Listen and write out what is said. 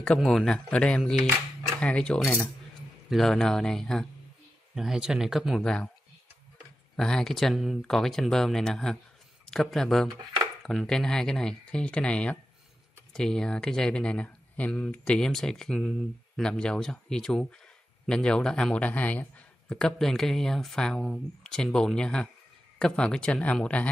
Cấp nguồn nè, ở đây em ghi hai cái chỗ này nè, LN này ha, rồi hai chân này cấp nguồn vào, và hai cái chân có cái chân bơm này nè ha, cấp ra bơm. Còn cái hai cái này, cái này á thì cái dây bên này nè, em tí em sẽ làm dấu cho ghi chú, đánh dấu là A1 A2 á, rồi cấp lên cái phao trên bồn nha ha, cấp vào cái chân A1 A2.